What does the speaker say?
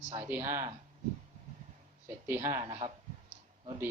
สายที่ 5 เฟสที่ 5 นะครับโน้ต D.